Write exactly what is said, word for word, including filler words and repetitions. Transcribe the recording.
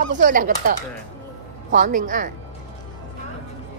它不是有两个的？对。黄宁案。